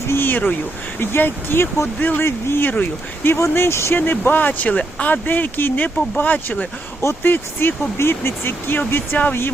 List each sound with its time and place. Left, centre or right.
0.1 s speech: left
2.2 s speech: left
2.6 s speech: left
3.5 s speech: left
4.0 s speech: left